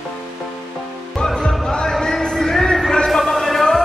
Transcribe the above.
What's up, IDC? Fresh pa ba kayo?